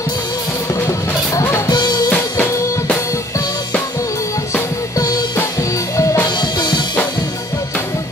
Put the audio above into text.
啊，规个水对着你的心，对着你的人，对着你的情。